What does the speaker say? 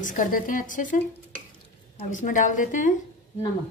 Mix कर देते हैं अच्छे से। अब इसमें डाल देते हैं नमक।